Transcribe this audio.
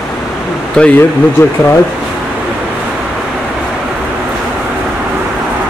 طيب نجي الكراج.